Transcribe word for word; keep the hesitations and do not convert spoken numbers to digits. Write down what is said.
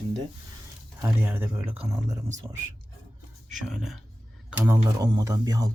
Şimdi her yerde böyle kanallarımız var. Şöyle kanallar olmadan bir halt.